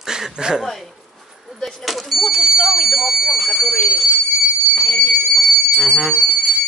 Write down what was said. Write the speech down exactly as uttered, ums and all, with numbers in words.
Давай. Удачный ход. Вот тот самый домофон, который меня бесит. Угу.